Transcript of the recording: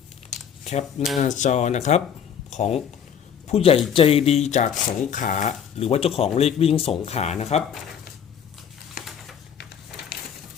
แคปหน้าจอนะครับของ ผู้ใหญ่ใจดีจากสงขลาหรือว่าเจ้าของเลขวิ่งสงขลานะครับ